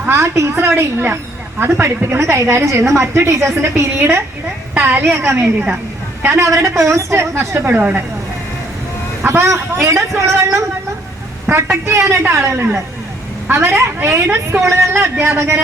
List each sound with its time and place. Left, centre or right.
0.1 s a woman's voice: right
9.2 s a woman's voice: right